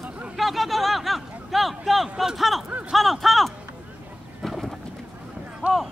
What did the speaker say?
Go, go, go, out, out. Go, go, go, tunnel, tunnel, tunnel. Hold.